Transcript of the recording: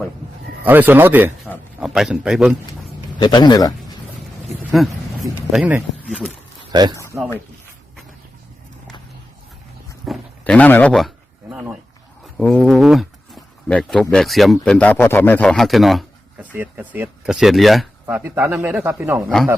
เอาไปสวนเราติ ครับ เอาไปสันไปเบิ้งไปทางไหนล่ะฮะไปทางไหน อยู่พุ่น ใส่ เราไป แถงหน้าไหนเราพ่อ ข้างหน้าหน่อย โอ้ยแบกจบแบกเสียมเป็นตาพ่อทอแม่ทอฮักเทนอ เกษตรเกษตร เกษตรเหลีย ฝากติดตามนำเลยนะครับพี่น้องนะครับ